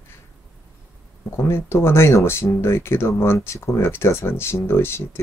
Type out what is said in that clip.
コメントがないのもしんどいけど、アンチコメが来たらさらにしんどいし、って。